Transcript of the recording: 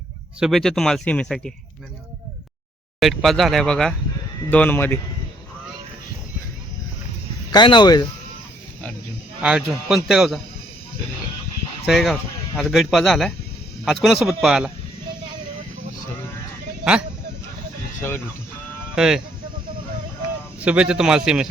शुभेच्छा तुम्हाला सेमीसाठी. गटपास झालाय बघा दोनमध्ये. काय नाव आहे? अर्जुन. अर्जुन. कोणत्या गावचा? सळेगावचा. आज गटपास झालाय. आज कोणासोबत पळाला? हा, होय. शुभेच्छा तुम्हाला सेमीसाठी.